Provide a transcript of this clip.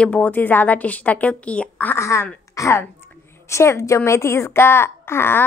ये बहुत ही ज़्यादा टेस्टी था क्योंकि शेफ जो मैं थी इसका, हाँ।